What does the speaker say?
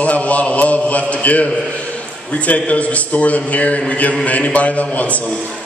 Have a lot of love left to give. We take those, we store them here, and we give them to anybody that wants them.